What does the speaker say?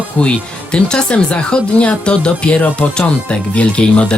Pokój. Tymczasem zachodnia to dopiero początek wielkiej modernizacji.